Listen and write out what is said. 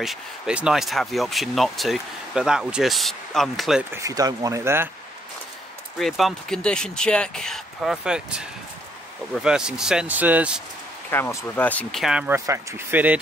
But it's nice to have the option not to, but that will just unclip if you don't want it there. Rear bumper condition check, perfect. Got reversing sensors, Cammus reversing camera, factory fitted.